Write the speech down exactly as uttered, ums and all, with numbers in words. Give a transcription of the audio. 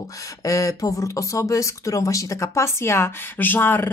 Powrót osoby, z którą właśnie taka pasja, żar,